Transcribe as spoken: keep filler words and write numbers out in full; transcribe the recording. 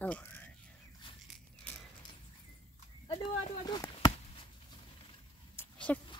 Oh. Aduh, aduh, aduh.